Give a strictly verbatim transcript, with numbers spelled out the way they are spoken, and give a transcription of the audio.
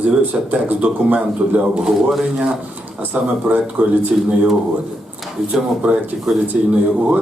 З'явився текст документу для обговорення, а саме проект коаліційної угоди. І в цьому проекті коаліційної угоди.